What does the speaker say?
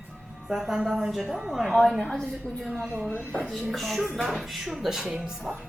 Zaten daha önceden vardı. Aynen, azıcık ucuna doğru. Azıcık Şimdi kalsın. şurada şeyimiz var.